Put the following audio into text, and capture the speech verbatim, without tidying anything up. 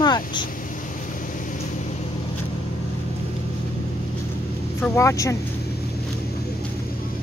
Much for watching.